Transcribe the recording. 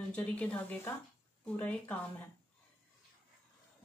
जरी के धागे का पूरा एक काम है।